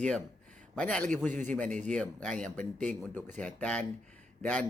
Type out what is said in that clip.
Banyak lagi fungsi-fungsi magnesium kan yang penting untuk kesihatan dan.